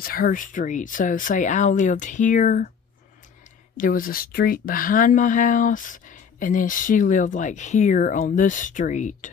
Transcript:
Her street. So say I lived here, there was a street behind my house, and then she lived like here on this street.